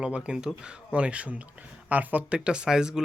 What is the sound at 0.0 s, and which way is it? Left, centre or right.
Speech, centre.